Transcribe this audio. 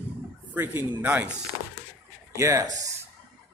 Freaking nice. Yes.